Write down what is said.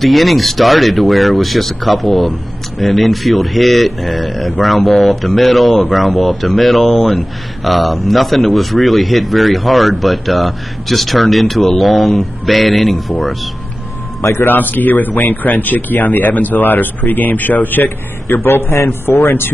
The inning started to where it was just a couple of an infield hit, a ground ball up the middle, a ground ball up the middle, and nothing that was really hit very hard, but just turned into a long, bad inning for us. Mike Radomski here with Wayne Krenchicki on the Evansville Otters pregame show. Chick, your bullpen 4-2